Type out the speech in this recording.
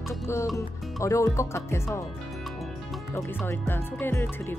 조금 어려울 것 같아서 여기서 일단 소개를 드리고.